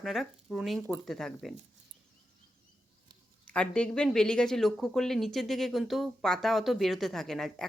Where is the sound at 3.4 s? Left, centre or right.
Centre.